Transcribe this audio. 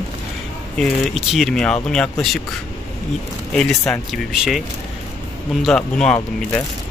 2.20'ye aldım. Yaklaşık 50 cent gibi bir şey. Bunu aldım bir de.